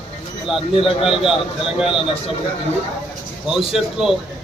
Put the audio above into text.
ఇలా అన్ని రకాలుగా తెలంగాణ నష్టపోతుంది. భవిష్యత్తులో.